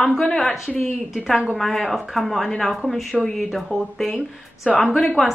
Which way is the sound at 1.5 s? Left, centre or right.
Centre.